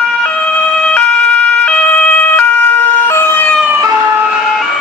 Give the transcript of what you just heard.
(no speech)